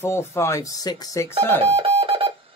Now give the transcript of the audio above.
45660.